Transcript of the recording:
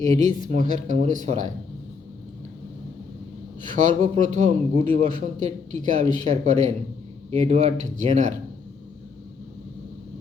Aedes মশার কামড়ে ছড়ায়। সর্বপ্রথম গুটি বসন্তের টিকা আবিষ্কার করেন এডওয়ার্ড জেনার।